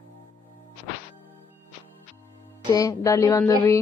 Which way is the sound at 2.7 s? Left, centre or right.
Centre.